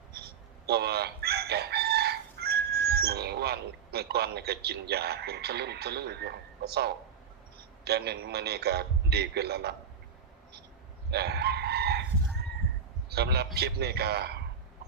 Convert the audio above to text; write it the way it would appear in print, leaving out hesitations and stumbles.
เพราะว่าก็มื้อวานมื้อก่อนนี่ก็กินยาเป็นสะลึมสะลืออยู่ บ่เซา แต่นี่มื้อนี้ก็ดีขึ้นแล้วล่ะ สำหรับคลิปนี้ก็